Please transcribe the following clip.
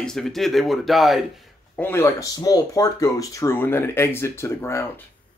If it did, they would have died. Only like a small part goes through and then it exits to the ground.